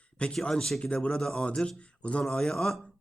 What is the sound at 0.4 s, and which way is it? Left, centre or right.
Speech, centre.